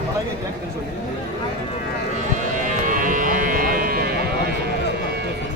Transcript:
கேட்குதுன்னு சொல்லி.